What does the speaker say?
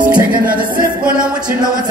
Take another sip when I'm with you, know it's.